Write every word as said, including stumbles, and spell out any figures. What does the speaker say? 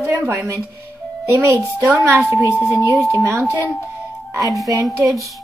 Their environment, they made stone masterpieces and used the mountain advantage.